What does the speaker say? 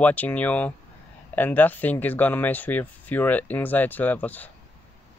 Watching you, and that thing is gonna mess with your anxiety levels.